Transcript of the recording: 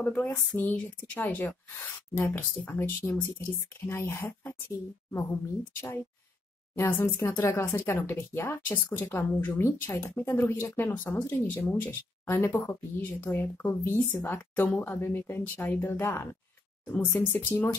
Aby bylo jasný, že chci čaj, že jo. Ne, prostě v angličtině musíte říct: "Can I have a tea?" Mohu mít čaj? Já jsem vždycky na to reagovala, jsem říkala, no kdybych já v Česku řekla, můžu mít čaj, tak mi ten druhý řekne, no samozřejmě, že můžeš, ale nepochopí, že to je jako výzva k tomu, aby mi ten čaj byl dán. Musím si přímo